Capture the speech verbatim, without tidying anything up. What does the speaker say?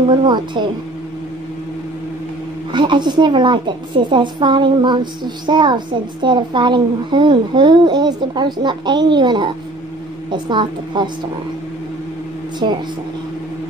Would want to. I, I just never liked it. See, that's fighting amongst yourselves instead of fighting whom. Who is the person not paying you enough? It's not the customer. Seriously.